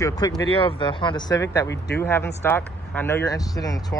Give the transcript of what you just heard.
A quick video of the Honda Civic that we do have in stock. I know you're interested in the